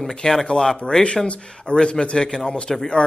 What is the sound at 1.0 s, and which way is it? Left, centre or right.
A man's voice, left.